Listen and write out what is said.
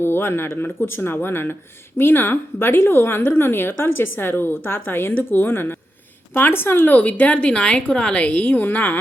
అన్నాడు అనమాట. కూర్చున్నావు అన్నాడు. మీనా, బడిలో అందరూ నన్ను ఎగతాళి చేశారు తాత, ఎందుకు అని అన్నాడు. పాఠశాలలో విద్యార్థి నాయకురాలై ఉన్న.